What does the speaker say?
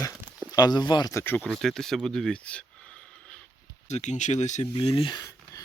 Але варто чого крутитися, бо дивіться. Закінчилися білі.